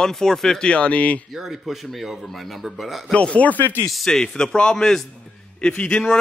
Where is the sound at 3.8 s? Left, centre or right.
Centre.